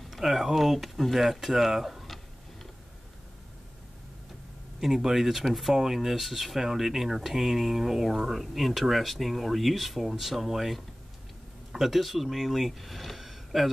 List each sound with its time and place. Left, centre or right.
0.1 s speech: centre
4.7 s speech: centre